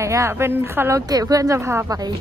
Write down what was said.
นอ่ะเป็นคาราโอเกะเพื่อนจะพาไป